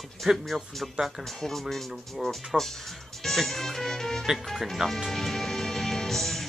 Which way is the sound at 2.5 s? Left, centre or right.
Centre.